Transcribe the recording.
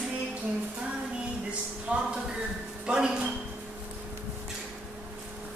Making funny this Tom Tucker bunny.